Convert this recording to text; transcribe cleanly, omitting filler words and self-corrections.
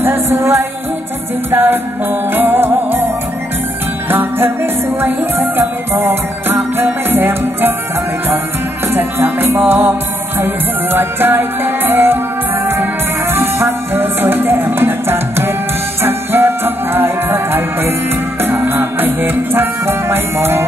เธอสวยฉันจึงได้มอง หากเธอไม่สวยฉันจะไม่มองหากเธอไม่แจ่มฉันจะไม่จ้องฉันจะไม่มองให้หัวใจเต้น พักเธอสวยแจ่มนะจันเพ็ญฉันแทบช็อกตายเพราะใจเต้นถ้าหากไม่เห็นฉันคงไม่มอง